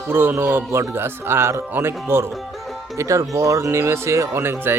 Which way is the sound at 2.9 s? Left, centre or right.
Right.